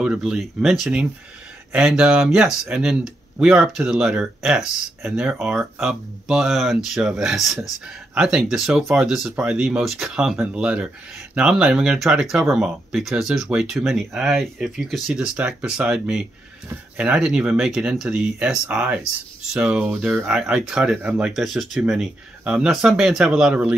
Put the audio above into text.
Notably mentioning. And yes, and then we are up to the letter S, and there are a bunch of S's. I think that so far this is probably the most common letter. Now, I'm not even going to try to cover them all because there's way too many. If you could see the stack beside me, and I didn't even make it into the SIs. So there, I cut it. I'm like, that's just too many. Now, some bands have a lot of releases.